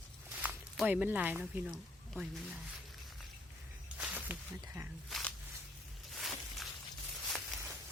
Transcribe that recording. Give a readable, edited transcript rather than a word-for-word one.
อ้อยมันหลายเนาะพี่น้อง อ้อยมันหลาย มาถาง